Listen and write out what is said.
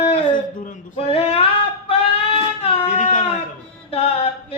असंच धोरण दुसरं. पळे आपण ते रिकामं आहे का बघ.